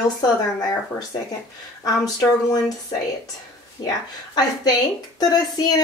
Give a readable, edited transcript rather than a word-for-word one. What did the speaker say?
Southern there for a second. I'm struggling to say it. Yeah, I think that I see an